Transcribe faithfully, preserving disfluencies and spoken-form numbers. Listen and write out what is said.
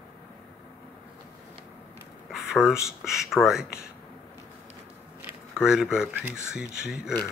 First Strike. Graded by P C G S.